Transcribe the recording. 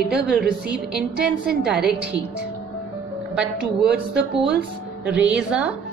Will receive intense and direct heat. But towards the poles, rays are